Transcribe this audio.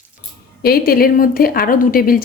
এই তেলের মধ্যে আরও 2 টেবিল